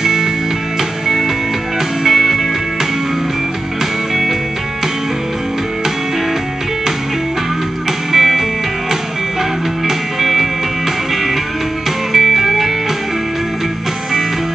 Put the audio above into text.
(no speech)